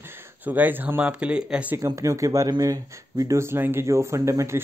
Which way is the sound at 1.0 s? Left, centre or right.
Right.